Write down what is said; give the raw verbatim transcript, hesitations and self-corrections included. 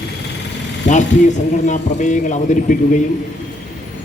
രാഷ്ട്രീയ സംഘടനാ പ്രമേയങ്ങൾ അവതരിപ്പിക്കുകയും.